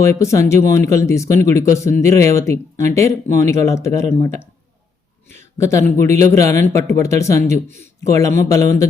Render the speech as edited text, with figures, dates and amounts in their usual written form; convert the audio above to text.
వైపు సంజు మౌనికలను తీసుకొని గుడికి వస్తుంది రేవతి, అంటే మౌనిక వాళ్ళ అత్తగారు అనమాట. ఇంకా తను గుడిలోకి రానని పట్టుబడతాడు సంజు. ఇంకా వాళ్ళమ్మ బలవంతం.